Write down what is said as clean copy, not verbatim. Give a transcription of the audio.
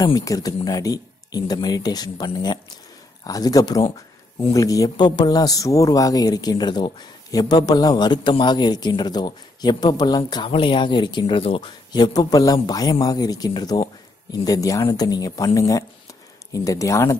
ஆரம்பிக்கிறதுக்கு முன்னாடி இந்த மெடிடேஷன் பண்ணுங்க. அதுக்கப்புறம் உங்களுக்கு எப்பப்பெல்லாம் சோர்வாக இருக்கின்றதோ, எப்பப்பெல்லாம் வருத்தமாக இருக்கின்றதோ, எப்பப்பெல்லாம் கவலையாக இருக்கின்றதோ, எப்பப்பெல்லாம் பயமாக இருக்கின்றதோ இந்த தியானத்தை நீங்கள் பண்ணுங்க. இந்த தியானத்தை